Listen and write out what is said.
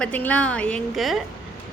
பார்த்தீங்களா எங்கள்.